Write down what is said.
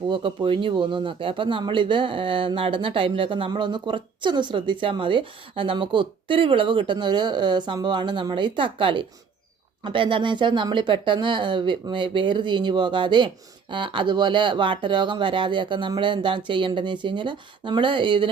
പൂവൊക്കെ പൊഴിഞ്ഞു പോകുന്നു എന്നൊക്കെ. അപ്പം നമ്മളിത് നടുന്ന ടൈമിലൊക്കെ നമ്മളൊന്ന് കുറച്ചൊന്ന് ശ്രദ്ധിച്ചാൽ മതി, നമുക്ക് ഒത്തിരി വിളവ് കിട്ടുന്ന ഒരു സംഭവമാണ് നമ്മുടെ ഈ തക്കാളി. അപ്പോൾ എന്താണെന്ന് വെച്ചാൽ നമ്മൾ പെട്ടെന്ന് വേര് ചീഞ്ഞു പോകാതെ അതുപോലെ വാട്ടരോഗം വരാതെയൊക്കെ നമ്മൾ എന്താണ് ചെയ്യേണ്ടതെന്ന് വെച്ച് കഴിഞ്ഞാൽ നമ്മൾ ഇതിന്.